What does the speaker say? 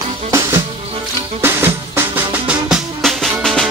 (no speech)